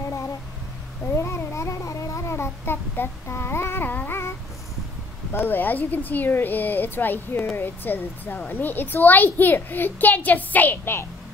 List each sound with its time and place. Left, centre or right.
1.1 s cat: left
2.3 s babbling: left
5.3 s a child's voice: left